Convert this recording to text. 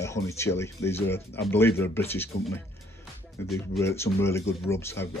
Honichili. These are, I believe they're a British company. They've some really good rubs.